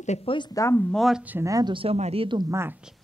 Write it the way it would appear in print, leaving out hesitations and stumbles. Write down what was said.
Depois da morte, né, do seu marido Mark.